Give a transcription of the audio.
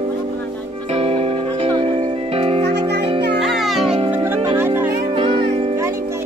Walang pangalan. Sasagutan ko na lang. Ito na. Hi! Ba't walang pangalan? Galing kay